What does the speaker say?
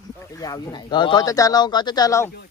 Cái dao dưới này. Rồi coi cho trên luôn, coi cho trên luôn.